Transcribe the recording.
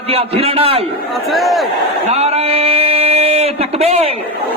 আছি না নাই? নারায়ে তাকবীর।